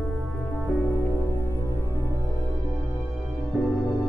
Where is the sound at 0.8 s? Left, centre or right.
Left.